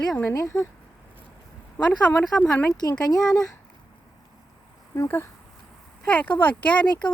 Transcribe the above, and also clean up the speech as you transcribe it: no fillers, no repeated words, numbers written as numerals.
ลี้ยงนะเนี่ยฮะ วันค่ำวันค่ำหันมันกิ๋นกะหญ้านะ มันก็ แพะก็ว่าแกะนี่ก็